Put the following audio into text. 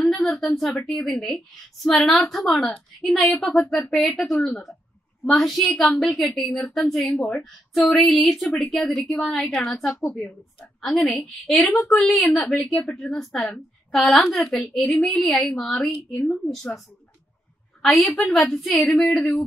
നൃത്തം ചവിട്ടിയതിന്റെ സ്മരണാർത്ഥമാണ് ഇന്ന് അയ്യപ്പ ഭക്തർ പേട്ട തുള്ളുന്നത്. മഹർഷിയെ കമ്പിൽ കെട്ടി നൃത്തം ചെയ്യുമ്പോൾ ചോരയിൽ ഈച്ച പിടിക്കാതിരിക്കുവാനായിട്ടാണ് ചപ്പ് ഉപയോഗിച്ചത്. അങ്ങനെ എരുമക്കൊല്ലി എന്ന് വിളിക്കപ്പെട്ടിരുന്ന സ്ഥലം കാലാന്തരത്തിൽ എരുമേലിയായി മാറി എന്നും വിശ്വാസമുണ്ട്. അയ്യപ്പൻ വധിച്ച എരുമയുടെ രൂപം.